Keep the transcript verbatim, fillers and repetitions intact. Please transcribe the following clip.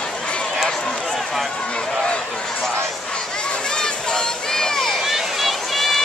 If it's after thirty-five, it goes out to thirty-five, and if it's before the thirty-five, the right elbow goes out of bounds.